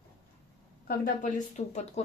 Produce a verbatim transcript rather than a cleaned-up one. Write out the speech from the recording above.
Когда по листу под